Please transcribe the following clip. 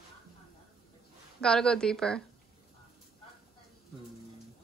Gotta go deeper.